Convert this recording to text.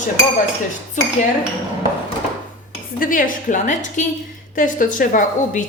Potrzebować też cukier z dwie szklaneczki. Też to trzeba ubić.